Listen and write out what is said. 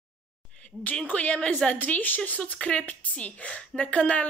Dziękujemy za 200 subskrypcji na kanale.